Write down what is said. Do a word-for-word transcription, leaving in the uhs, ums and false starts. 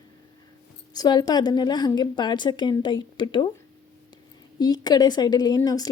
ಸ್ವಲ್ಪ ಅದನ್ನೆಲ್ಲ ಹಾಗೆ ಬಾಡ್ಸೋಕ್ಕೆ ಅಂತ ಇಟ್ಬಿಟ್ಟು, ಈ ಕಡೆ ಸೈಡಲ್ಲಿ ಏನು ನಾವು.